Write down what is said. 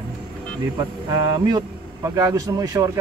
Lipat, mute. Pag gusto mo i-shortcut.